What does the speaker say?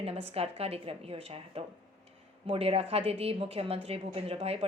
નમસ્કાર કાર્યક્રમ યોજાયો હતો. મોઢેરા ખાતેથી મુખ્યમંત્રી ભૂપેન્દ્રભાઈ.